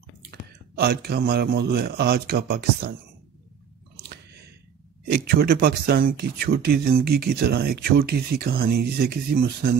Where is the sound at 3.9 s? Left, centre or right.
Right.